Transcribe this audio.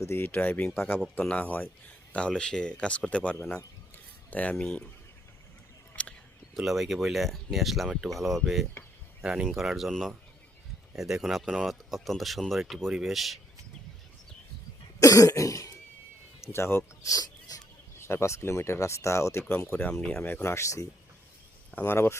যদি ড্রাইভিং পাকাপোক্ত না হয় তাহলে সে কাজ করতে পারবে না। তাই আমি দুলাভাইকে বইলে নিয়ে আসলাম একটু ভালোভাবে রানিং করার জন্য। দেখুন আপনারা, অত্যন্ত সুন্দর একটি পরিবেশ। যা হোক, 4-5 কিলোমিটার রাস্তা অতিক্রম করে আমি এখন আসছি। আমার আবার।